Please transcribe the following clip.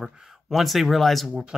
Once they realize we're playing.